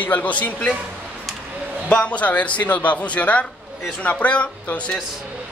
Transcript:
Algo simple. Vamos a ver si nos va a funcionar. Es una prueba, entonces.